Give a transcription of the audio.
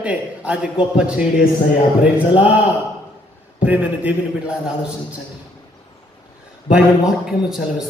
అంటే అది గొప్ప చేడేసయ్యా. ప్రేమలా ప్రేమైన దేవుని బిడ్డలారా ఆలోచించండి. బైబిల్ వాక్యము చదివిస్తుంది.